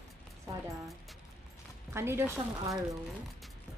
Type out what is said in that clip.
Sada. Kani daw siyang arrow.